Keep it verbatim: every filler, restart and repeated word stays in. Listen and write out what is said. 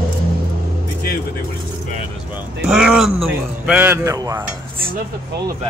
They do, but they want it to burn as well. They Burn the world. Burn the world. They love the polar bear.